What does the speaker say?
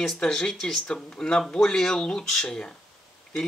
Место жительства на более лучшее.